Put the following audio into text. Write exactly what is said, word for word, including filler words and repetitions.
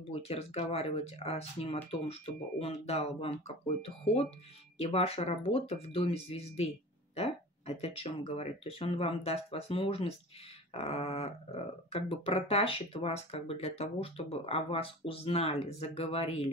Будете разговаривать а, с ним о том, чтобы он дал вам какой-то ход, и ваша работа в доме звезды, да, это о чем говорит. То есть он вам даст возможность, а, как бы протащит вас как бы для того, чтобы о вас узнали, заговорили.